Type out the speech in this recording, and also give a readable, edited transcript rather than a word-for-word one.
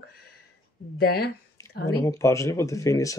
D, ali Moramo pažljivo definisati.